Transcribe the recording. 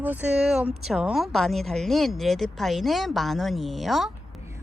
보슬 엄청 많이 달린 레드파인은 10,000원이에요.